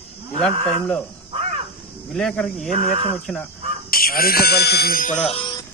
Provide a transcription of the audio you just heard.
ఇలాంటి టైంలో విలేకరికి ఏ నీరసం వచ్చినా ఆరోగ్య పరిస్థితి మీద కూడా.